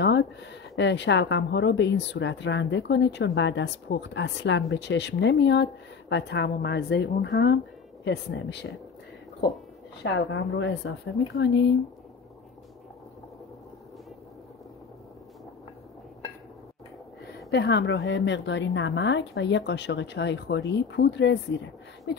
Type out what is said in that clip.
شلغم ها رو به این صورت رنده کنید، چون بعد از پخت اصلا به چشم نمیاد و طعم و مزه اون هم حس نمی‌شه. خب شلغم رو اضافه می‌کنیم. به همراه مقداری نمک و یک قاشق چایخوری پودر زیره.